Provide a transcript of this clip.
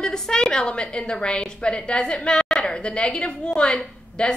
to the same element in the range, but it doesn't matter. The negative 1 does